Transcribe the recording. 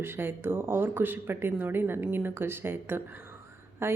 ಖುಷಿ ಆಯಿತು. ಅವ್ರು ಖುಷಿ ಪಟ್ಟಿದ್ದು ನೋಡಿ ನನಗಿನ್ನೂ ಖುಷಿ ಆಯಿತು.